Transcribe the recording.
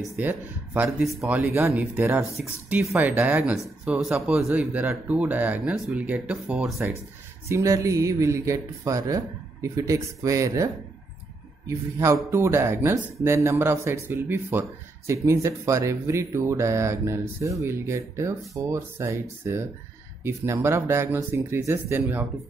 Is there for this polygon, if there are 65 diagonals, so suppose if there are two diagonals, we will get four sides. Similarly, we will get for if you take square, if we have two diagonals, then number of sides will be 4. So it means that for every two diagonals we will get 4 sides. If number of diagonals increases, then we have to